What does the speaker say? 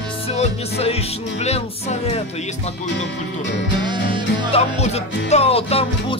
Сегодня сейшн в Ленсовета, есть такой дом культуры. Там будет то, там будет.